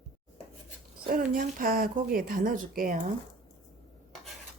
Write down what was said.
썰은 양파 고기에 다 넣어줄게요.